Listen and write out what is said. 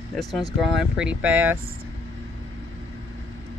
This one's growing pretty fast.